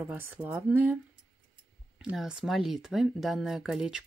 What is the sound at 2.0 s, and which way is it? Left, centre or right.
Speech, centre.